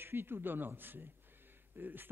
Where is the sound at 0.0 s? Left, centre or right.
Right.